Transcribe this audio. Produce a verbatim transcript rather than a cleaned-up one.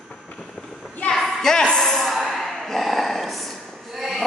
Yes! Yes! Yes! Good.